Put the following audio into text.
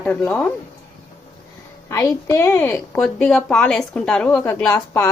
వాటర్లో అయితే కొద్దిగా పాలు వేసుకుంటారు, ఒక గ్లాస్.